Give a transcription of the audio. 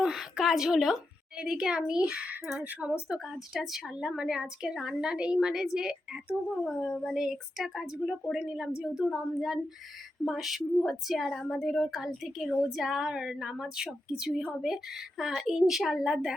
কাজ হলো। এদিকে আমি সমস্ত কাজটা সারলাম, মানে আজকে রান্না নেই, মানে যে এত মানে এক্সট্রা কাজগুলো করে নিলাম, যেহেতু রমজান মাস শুরু হচ্ছে আর আমাদেরও কাল থেকে রোজা আর নামাজ সব কিছুই হবে ইনশাল্লাহ।